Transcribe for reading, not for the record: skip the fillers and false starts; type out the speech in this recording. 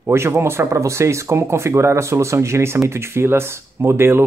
Hoje eu vou mostrar para vocês como configurar a solução de gerenciamento de filas modelo